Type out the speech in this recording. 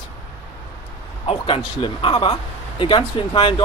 Auch ganz schlimm. Aber in ganz vielen Teilen